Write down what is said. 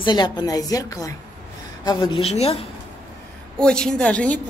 Заляпанное зеркало, а выгляжу я очень даже неплохо.